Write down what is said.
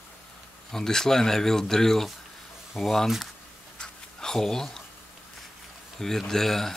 On this line I will drill one hole with the